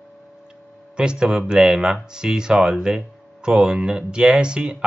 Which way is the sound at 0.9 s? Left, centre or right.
Centre.